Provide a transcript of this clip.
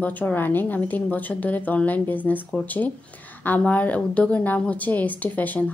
বছর রানিং। আমি 3 বছর ধরে অনলাইন বিজনেস করছি। আমার উদ্যোগের নাম হচ্ছে এসটি ফ্যাশন।